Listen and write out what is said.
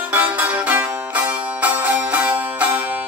(no speech)